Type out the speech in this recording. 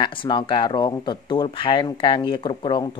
ស្នងការរងទទួលផែនការងារគ្រប់គ្រង។